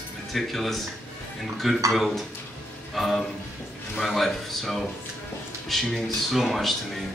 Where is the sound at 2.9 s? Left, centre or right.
Centre.